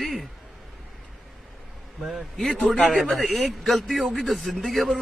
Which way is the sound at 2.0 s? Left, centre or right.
Centre.